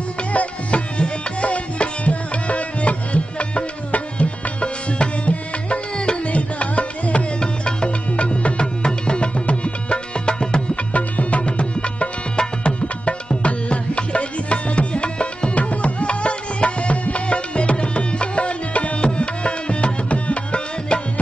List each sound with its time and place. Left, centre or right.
0.3 s music: left
7.3 s music: left